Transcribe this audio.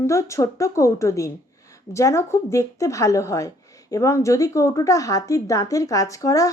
সুন্দর ছোট্ট কৌটো দিন, যেন খুব দেখতে ভালো হয়। এবং যদি কৌটোটা হাতির দাঁতের কাজ করা।